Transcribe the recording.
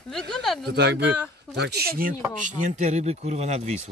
Wygląda, To tak jakby tak śnięte ryby, kurwa, nad Wisłą.